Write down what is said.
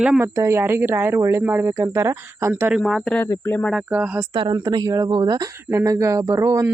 ಮತ್ತು ಯಾರಿಗೆ ರಾಯರು ಒಳ್ಳೇದು ಮಾಡ್ಬೇಕಂತಾರೆ ಅಂಥವ್ರಿಗೆ ಮಾತ್ರ ರಿಪ್ಲೈ ಮಾಡಕ್ಕೆ ಹಚ್ತಾರಂತಲೇ ಹೇಳ್ಬೋದು. ನನಗೆ ಬರೋ ಒಂದು.